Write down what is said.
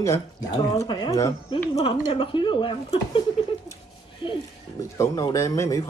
Nha. Đỡ. Trời khỏe. Dạ. Không đem bác xíu đồ ăn. Tưởng đâu đem mấy mỹ.